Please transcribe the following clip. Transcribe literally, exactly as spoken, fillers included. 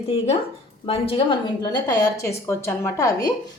హెల్తీగా మంచిగా మనం ఇంట్లోనే తయారు చేసుకోవచ్చు అనమాట అవి.